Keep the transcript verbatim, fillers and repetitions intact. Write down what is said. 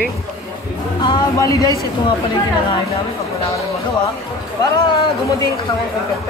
Ah, bali guys, ito nga pala yung kinakain namin pag wala kami magawa para gumanda yung katawan ko.